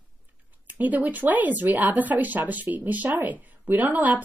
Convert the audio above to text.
Either which way is Ri'ah v'charisha b'shvi'it mishari. We don't allow